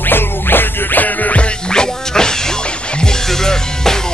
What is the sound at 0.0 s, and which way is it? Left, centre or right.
Music, left.